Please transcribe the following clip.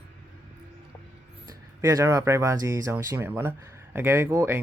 ပြီးတော့ကျွန်တော်တို့က privacy zone ရှိမယ်ပေါ့နော်အကယ်၍ကိုယ့်အိမ်။